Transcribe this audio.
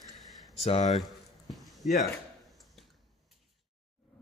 So, yeah.